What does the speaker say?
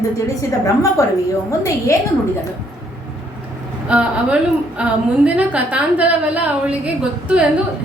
ತಿಳಿಸಿದ ಬ್ರಹ್ಮಕೊರವಿಯು ಮುಂದೆ ಏನು ನುಡಿದಳು? ಅವಳು ಮುಂದಿನ ಕಥಾಂತರವೆಲ್ಲ ಅವಳಿಗೆ ಗೊತ್ತು ಎಂದು.